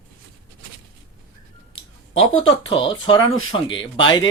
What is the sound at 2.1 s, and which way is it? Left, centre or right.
Speech, left.